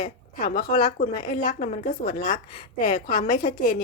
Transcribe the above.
ถามว่าเขารักคุณไหมเอ้ยรักนะมันก็ส่วนรัก แต่ความไม่ชัดเจน